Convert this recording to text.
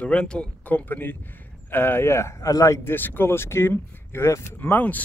The rental company. Yeah, I like this color scheme. You have mounts.